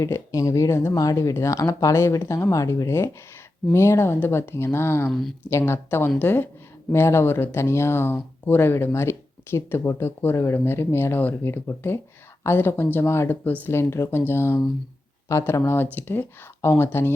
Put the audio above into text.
எங்கள் வீடு வந்து மாடி வீடு தான். ஆனால் பழைய வீடு தாங்க, மாடி வீடு. மேலே வந்து பார்த்திங்கன்னா எங்கள் அத்தை வந்து மேலே ஒரு தனியாக கூரை வீடு மாதிரி கீற்று போட்டு கூரை வீடு மாதிரி மேலே ஒரு வீடு போட்டு அதில் கொஞ்சமாக அடுப்பு, சிலிண்ட்ரு, கொஞ்சம் பாத்திரம்லாம் வச்சுட்டு அவங்க தனியாக.